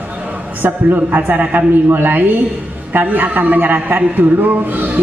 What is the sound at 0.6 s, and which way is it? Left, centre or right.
A man's voice, right.